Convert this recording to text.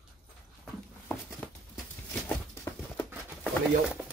Con này yếu.